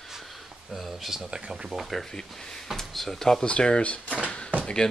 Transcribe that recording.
It's just not that comfortable with bare feet. So top of the stairs, again,